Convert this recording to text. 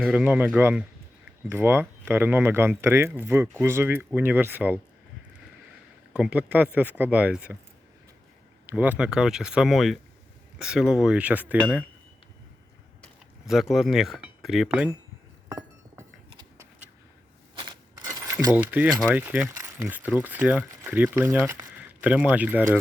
Renault Megane 2 та Renault Megane 3 в кузові Універсал. Комплектація складається, власне кажучи, з самої силової частини, закладних кріплень, болти, гайки, інструкція, кріплення, тримач для